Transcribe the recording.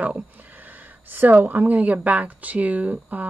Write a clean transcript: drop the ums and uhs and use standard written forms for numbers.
So I'm going to get back to